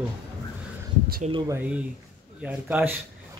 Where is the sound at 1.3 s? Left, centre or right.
Centre.